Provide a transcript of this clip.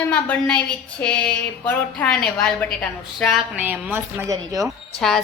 એમાં બનાવી છે પરોઠા અને વાલ બટેટાનું શાક ને મસ્ત મજાની જો છાશ.